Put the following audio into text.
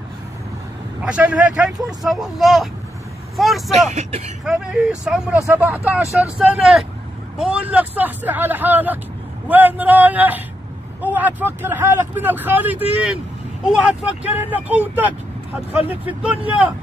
عشان هيك هاي فرصة، والله فرصة. خميس عمره 17 سنة، بقول لك صحصح على حالك، وين رايح؟ اوعى تفكر حالك من الخالدين، اوعى تفكر ان قوتك حتخليك في الدنيا.